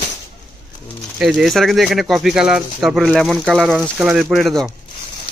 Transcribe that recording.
এই যে এছাড়া কিন্তু এখানে কফি কালার, তারপরে lemon colour, orange colour, এরপরে এটা দাও।